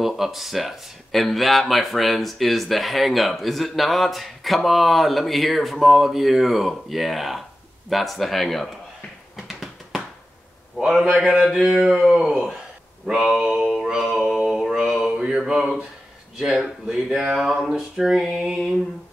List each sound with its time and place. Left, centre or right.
0.0 s speech: centre
9.5 s a sound: centre
10.9 s speech: centre
14.7 s mantra: centre
16.3 s a man's voice: centre
17.4 s speech: centre